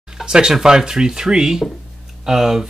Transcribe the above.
Section 533 of